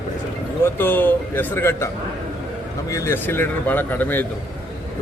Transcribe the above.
ಇವತ್ತು ಹೆಸರುಘಟ್ಟ ನಮಗೆ ಇಲ್ಲಿ SC leader ಭಾಳ ಕಡಿಮೆ ಇದ್ದರು.